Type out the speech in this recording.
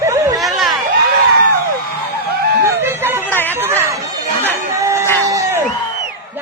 ಎತ್ತು ಬಿಡ, ಎತ್ತು ಬಿಡ.